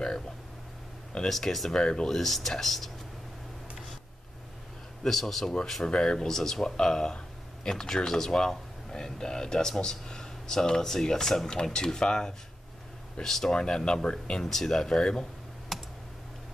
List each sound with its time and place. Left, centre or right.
1.1 s speech: left; by 2.9 s centre
5.0 s speech: centre
5.9 s speech: centre
14.4 s speech: centre
15.7 s computer keyboard: centre